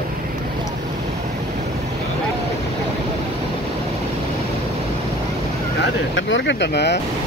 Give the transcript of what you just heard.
కాదు. ఎంతవరకు అంటన్నా?